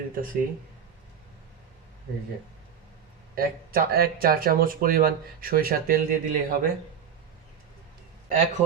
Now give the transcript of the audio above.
দিতেছি, এই যে 1 চা চামচ পরিমাণ সরিষার তেল দিয়ে দিলেই হবে। এখন।